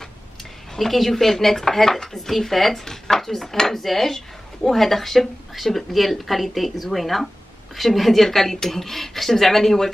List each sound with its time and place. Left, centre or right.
0.7 s a woman's voice: centre